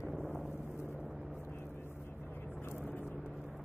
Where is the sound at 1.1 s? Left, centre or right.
Centre.